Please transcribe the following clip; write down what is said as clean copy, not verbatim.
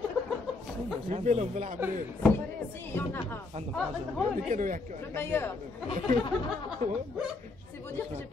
في بالهم في العباد. Si, il y en a un. عندهم حاجة. اللي كانوا يحكوا. Le meilleur. C'est vous dire que j'ai.